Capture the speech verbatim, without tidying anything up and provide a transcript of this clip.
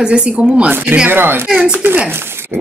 Fazer assim como manda. Primeiro onde? Onde você quiser.